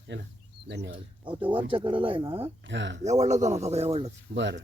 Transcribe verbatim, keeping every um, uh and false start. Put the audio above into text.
है ना. धन्यवाद. अहो, त्या वरच्या कडेला आहे ना. हां. एवढलाच होता का एवढलाच. बरं.